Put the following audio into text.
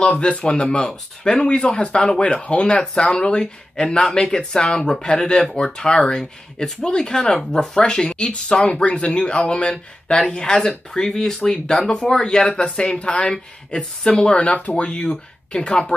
Love this one the most. Ben Weasel has found a way to hone that sound really and not make it sound repetitive or tiring. It's really kind of refreshing. Each song brings a new element that he hasn't previously done before, yet at the same time, it's similar enough to where you can comprehend.